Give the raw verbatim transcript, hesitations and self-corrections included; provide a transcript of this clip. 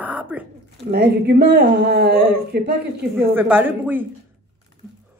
Mais j'ai du mal à... Je sais pas qu'est-ce qu'il fait Je fais pas le bruit.